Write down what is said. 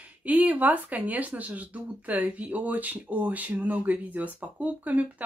И вас, конечно же, ждут очень-очень много видео с покупками, потому